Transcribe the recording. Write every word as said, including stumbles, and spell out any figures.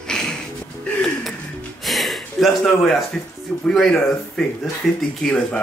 That's no way, that's fifty. We weighed a thing. That's fifty kilos, man.